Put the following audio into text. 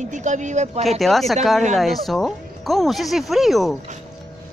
¿Qué te va a sacar la eso? ¿Cómo se hace frío?